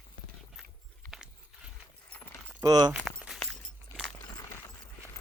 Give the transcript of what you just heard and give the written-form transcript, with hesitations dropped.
Bu.